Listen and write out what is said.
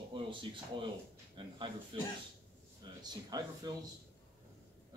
Oil seeks oil and hydrophils seek hydrophils.